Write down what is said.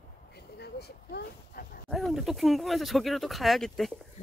가고 싶어? 아유, 근데 또 궁금해서 저기로 또 가야겠대.